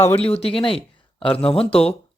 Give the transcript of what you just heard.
आवडली होती की नाही? अर्णव म्हणतो.